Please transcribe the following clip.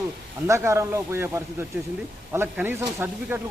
అంధకారంలో పోయే పరిస్థితి వచ్చేసింది. వాళ్ళకి కనీసం సర్టిఫికెట్లు.